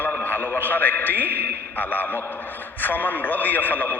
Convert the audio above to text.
ভালোবাসার একটি আলামত। ফামান রাদিয়া ফালাহু।